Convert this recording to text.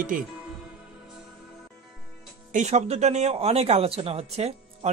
এই শব্দটা নিয়ে অনেক আলোচনা হচ্ছে।